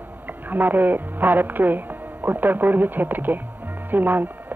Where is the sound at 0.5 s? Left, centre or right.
Right.